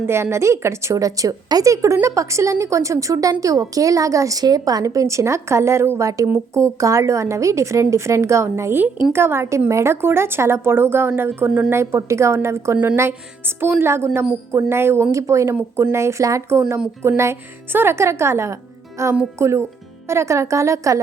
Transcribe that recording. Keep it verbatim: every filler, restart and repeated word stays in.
అన్నది ఇక్కడ చూడొచ్చు. అయితే ఇక్కడున్న పక్షులన్నీ కొంచెం చూడ్డానికి ఒకేలాగా షేప్ అనిపించిన కలరు, వాటి ముక్కు, కాళ్ళు అన్నవి డిఫరెంట్ డిఫరెంట్గా ఉన్నాయి. ఇంకా వాటి మెడ కూడా చాలా పొడవుగా ఉన్నవి కొన్ని ఉన్నాయి, పొట్టిగా ఉన్నవి కొన్ని ఉన్నాయి, స్పూన్ లాగున్న ముక్కు ఉన్నాయి, వంగిపోయిన ముక్కు ఉన్నాయి, ఫ్లాట్గా ఉన్న ముక్కు ఉన్నాయి. సో రకరకాల ఆ, ముక్కులు, రకరకాల కలర్.